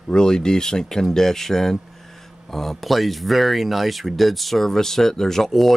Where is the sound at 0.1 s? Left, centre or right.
Centre.